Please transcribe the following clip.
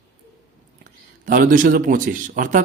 তাহলে 225, অর্থাৎ।